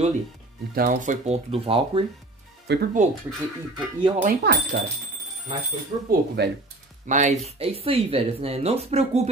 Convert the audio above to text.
Ali. Então foi ponto do Valkyrie. Foi por pouco, porque ia rolar empate, cara. Mas foi por pouco, velho. Mas é isso aí, velho, né? Não se preocupem.